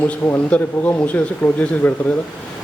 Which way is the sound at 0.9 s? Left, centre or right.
Left.